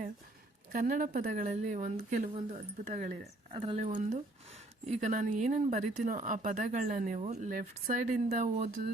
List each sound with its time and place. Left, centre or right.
0.7 s speech: right